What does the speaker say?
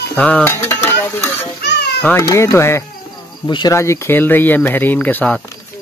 हाँ हाँ ये तो है। बुशरा जी खेल रही है महरीन के साथ।